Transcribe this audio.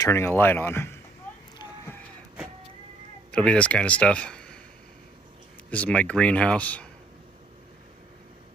Turning a light on. It'll be this kind of stuff. This is my greenhouse.